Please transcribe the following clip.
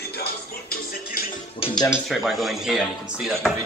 We can demonstrate by going here, and you can see that the video.